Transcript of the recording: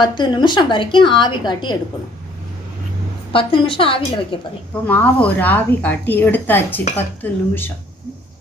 10 நிமிஷம் வரைக்கும் ஆவி காட்டி எடுக்கணும். 10 நிமிஷம் ஆவியில் வைக்க போகிறேன். இப்போ மாவை ஒரு ஆவி காட்டி எடுத்தாச்சு. 10 நிமிஷம்.